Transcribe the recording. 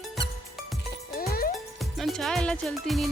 ನಾನು ಚಾ ಎಲ್ಲ ಚೆಲ್ತೀನಿ.